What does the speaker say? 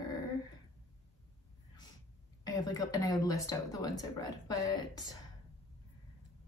I have like, and I list out the ones I've read, but.